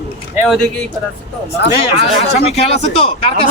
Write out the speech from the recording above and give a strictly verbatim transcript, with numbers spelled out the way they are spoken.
এই ওইদিকেই করা আছে তো। এই আসামি খেয়াল আছে তো কার কাছে?